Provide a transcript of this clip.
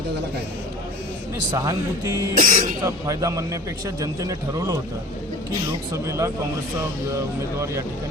झाला काय? नाही, सहानुभूतीचा फायदा म्हणण्यापेक्षा जनतेने ठरवलं होतं की लोकसभेला काँग्रेसचा उमेदवार या ठिकाणी.